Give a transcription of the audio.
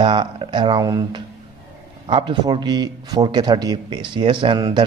around up to 4K 30 FPS. Yes, and